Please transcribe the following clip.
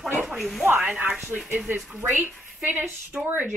2021 actually is this great finished storage.